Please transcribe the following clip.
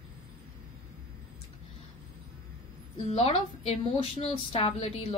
Lot of emotional stability,